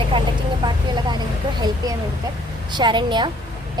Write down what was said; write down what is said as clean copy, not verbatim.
Conducting ബാക്കിയുള്ള കാര്യങ്ങൾക്ക് help ചെയ്യാൻ വേണ്ടിയിട്ട് ശരണ്യ.